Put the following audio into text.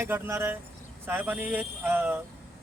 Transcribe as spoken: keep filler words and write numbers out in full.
घडणार आहे. साहेबांनी एक अ,